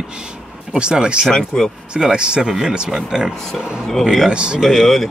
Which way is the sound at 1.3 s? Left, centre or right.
Centre.